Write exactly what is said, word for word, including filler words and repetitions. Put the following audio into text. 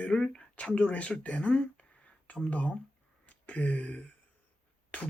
참조를 했을 때는 좀 더 그 두